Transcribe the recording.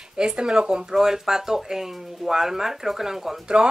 Este me lo compró el Pato en Walmart, creo que lo encontró.